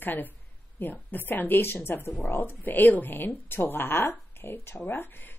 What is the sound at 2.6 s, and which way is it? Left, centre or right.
Speech, left.